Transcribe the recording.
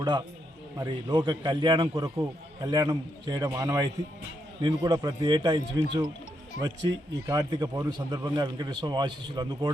కూడా మరి లోక కళ్యాణం కొరకు కళ్యాణం చేయడం ఆనవాయితీ. నేను కూడా ప్రతి ఏటా ఇంచుమించు వచ్చి ఈ కార్తీక పౌర్ణమి సందర్భంగా వెంకటేశ్వర స్వామి ఆశీస్సులు అందుకోవడం.